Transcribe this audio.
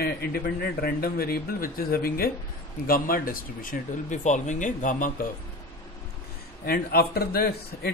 Independent random variable which is having a gamma distribution. It will be following a gamma curve. And after this, it